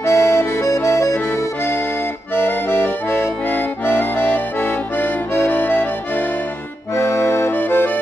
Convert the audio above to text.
(no speech)